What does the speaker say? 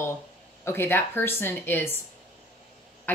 Okay, that person is, I